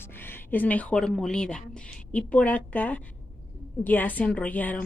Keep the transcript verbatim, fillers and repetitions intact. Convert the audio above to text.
Es mejor molida. Y por acá ya se enrollaron.